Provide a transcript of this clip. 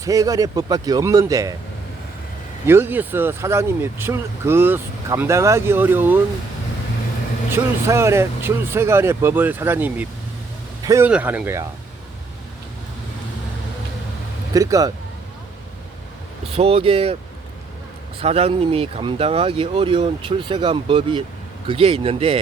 세 가지의 법밖에 없는데 여기서 사장님이 감당하기 어려운 출세간의 법을 사장님이 표현을 하는 거야. 그러니까 속에 사장님이 감당하기 어려운 출세간 법이 그게 있는데.